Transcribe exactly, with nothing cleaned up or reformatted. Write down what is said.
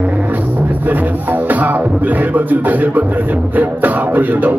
It's the hip hop, the hip to the hip, the hip hip, the hop, you don't.